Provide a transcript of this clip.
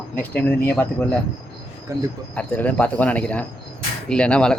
Next டைம்லேருந்து நீயே பார்த்துக்கோல்ல? கண்டிப்பாக. அடுத்த தடவை பார்த்துக்கோன்னு நினைக்கிறேன். இல்லைன்னா வழக்கம்.